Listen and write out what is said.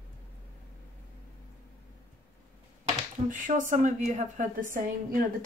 I'm sure some of you have heard the saying, you know, the